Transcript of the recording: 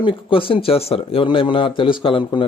మీకు క్వశ్చన్ చేస్తారు. ఎవరైనా ఏమైనా తెలుసుకోవాలనుకున్న.